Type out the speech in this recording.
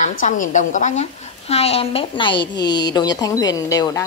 800.000 đồng các bác nhé. Hai em bếp này thì đồ Nhật Thanh Huyền đều đang.